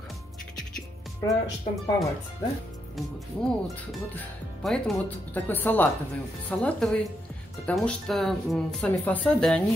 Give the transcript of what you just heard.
Чик-чик-чик, проштамповать, да? Вот. Ну вот, поэтому вот такой салатовый, потому что сами фасады, они